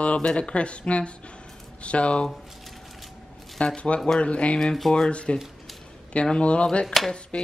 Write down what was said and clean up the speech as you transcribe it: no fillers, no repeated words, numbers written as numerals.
A little bit of crispness. So that's what we're aiming for, is to get them a little bit crispy.